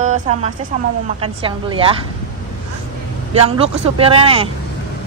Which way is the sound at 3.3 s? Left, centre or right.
Centre.